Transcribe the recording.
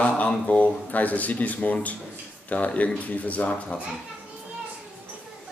An, wo Kaiser Sigismund da irgendwie versagt hatte.